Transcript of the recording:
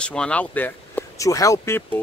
One out there to help people.